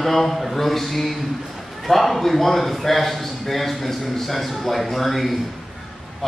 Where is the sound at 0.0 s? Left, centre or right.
Centre.